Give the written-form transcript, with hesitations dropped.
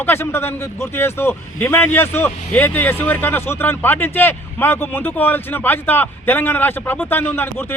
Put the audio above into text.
అవకాశం ఉంటుందని గుర్తు చేస్తూ, డిమాండ్ చేస్తూ, ఏదైతే ఎస్సీ వర్గీకరణ సూత్రాన్ని పాటించే మాకు ముందుకోవాల్సిన బాధ్యత తెలంగాణ రాష్ట్ర ప్రభుత్వాన్ని ఉందని గుర్తు.